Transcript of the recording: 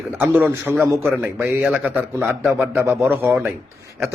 আন্দোলন সংগ্রামও করে নাই, বা এই এলাকা তার কোনো আড্ডা বাড্ডা বা বড় হওয়া নাই। এত।